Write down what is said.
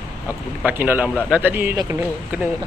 Aku pergi parking dalam pula. Dah tadi dah kena dah.